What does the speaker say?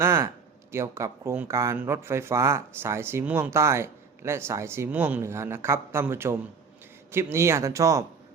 น้าเกี่ยวกับโครงการรถไฟฟ้าสายสีม่วงใต้ และสายสีม่วงเหนือนะครับท่านผู้ชม คลิปนี้หากท่านชอบ